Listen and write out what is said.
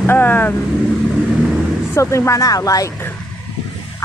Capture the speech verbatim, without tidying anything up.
Um, something right now, like.